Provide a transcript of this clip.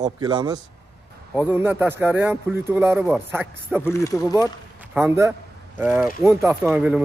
Olib kelamiz. Hozir undan tashqari ham pul yutuqlari bor. 8 ta pul yutug'i bor hamda 10 ta avtomobilimiz.